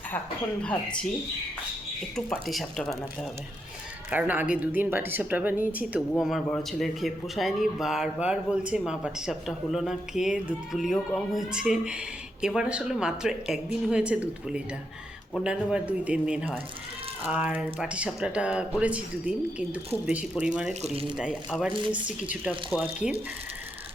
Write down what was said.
এখন ভাবছি একটু পাটিসাপটা বানাতে হবে, কারণ আগে দুদিন পাটিসাপটা বানিয়েছি, তবুও আমার বড় ছেলের খেয়ে পোষায়নি। বারবার বলছে মা পাটিসাপটা হলো না খেয়ে, দুধপুলিও কম হয়েছে। এবার আসলে মাত্র একদিন হয়েছে দুধপুলিটা, অন্যান্যবার 2-3 দিন হয়। আর পাটিসাপটাটা করেছি দুদিন, কিন্তু খুব বেশি পরিমাণে করিনি, তাই আবার নিয়ে এসেছি কিছুটা খোয়া ক্ষীর।